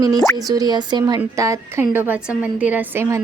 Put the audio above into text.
Mini Jejuri असे म्हणतात, खंडोबाचं मंदिर असे म्हणतात.